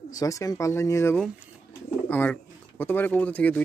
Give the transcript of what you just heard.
So আজকে আমি পাল্লায় নিয়ে যাব আমার গতবারে কবুতর থেকে।